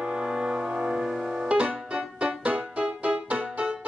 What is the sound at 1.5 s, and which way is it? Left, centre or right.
Music, right.